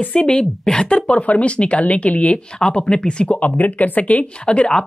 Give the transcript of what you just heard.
इससे भी बेहतर परफॉर्मेंस निकालने के लिए आप अपने पीसी को अपग्रेड कर सके। अगर आप